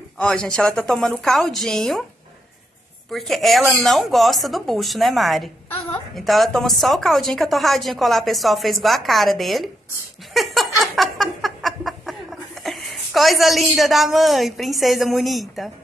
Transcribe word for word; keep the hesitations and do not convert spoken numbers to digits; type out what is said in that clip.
Ó, gente, ela tá tomando caldinho, porque ela não gosta do bucho, né, Mari? Aham. Então ela toma só o caldinho que a torradinha colar, pessoal fez igual a cara dele. Coisa linda da mãe, princesa bonita.